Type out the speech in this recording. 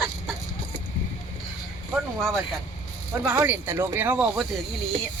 คนหัวว่าซั่นเพิ่นว่าเฮาเล่นตลกนี่เฮาเว้าบ่ถืออีหลี